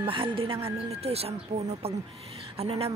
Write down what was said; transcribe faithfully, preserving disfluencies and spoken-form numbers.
Mahal din ang ano nito, isang puno. Pag ano na.